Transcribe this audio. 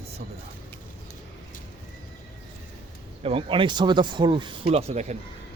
সবেদা এবং অনেক সবেদা ফুল ফুল আছে দেখেন।